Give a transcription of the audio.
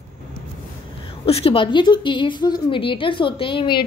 उसके बाद ये जो मीडिएटर्स होते हैं,